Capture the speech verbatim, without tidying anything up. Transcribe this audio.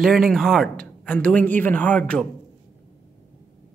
Learning hard and doing even hard job.